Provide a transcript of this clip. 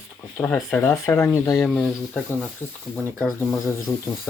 Trochę sera. Sera nie dajemy żółtego na wszystko, bo nie każdy może z żółtym serem.